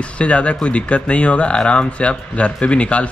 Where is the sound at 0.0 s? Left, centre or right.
Left.